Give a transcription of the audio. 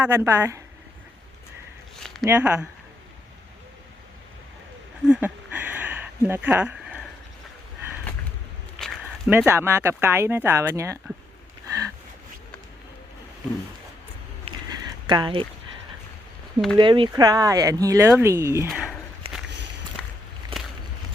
กันไป เนี่ยค่ะ นะคะ แม่จ๋ามากับไกด์แม่จ๋าวันเนี้ยไกด์ He very cry and he lovely.